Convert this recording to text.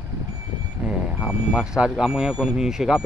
Mais tarde, amanhã quando o menino chegar,